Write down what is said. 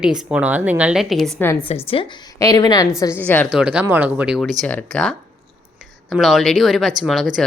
ടീസ്പൂണോ അത് നിങ്ങളുടെ ടേസ്റ്റിനനുസരിച്ച് എരിവിനനുസരിച്ച് ചേർത്ത് കൊടുക്കുക. മുളക് പൊടി കൂടി ചേർക്കുക. നമ്മൾ ഓൾറെഡി ഒരു പച്ചമുളക്.